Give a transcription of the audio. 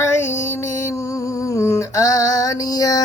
আইনিন আনিয়া।